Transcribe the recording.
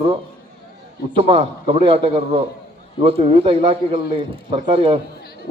ಉತ್ತಮ ಕಬಡ್ಡಿ ಆಟಗಾರರು ಇವತ್ತು ವಿವಿಧ ಇಲಾಖೆಗಳಲ್ಲಿ ಸರ್ಕಾರಿ.